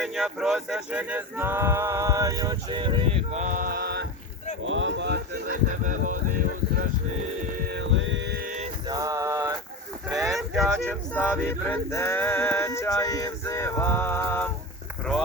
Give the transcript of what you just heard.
Просячи, не знаючи гріха, побачили тебе вони, устрашилися, тремтячим став і предтеча і взивав.